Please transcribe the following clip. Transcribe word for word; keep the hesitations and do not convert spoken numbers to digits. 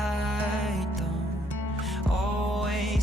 I don't always.